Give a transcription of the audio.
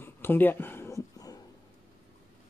通电。